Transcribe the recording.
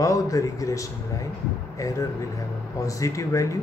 Above the regression line, error will have a positive value.